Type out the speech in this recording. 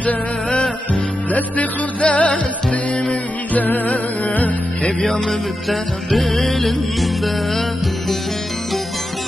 Destê xwe destê min de, hêviya min bi te bilind e.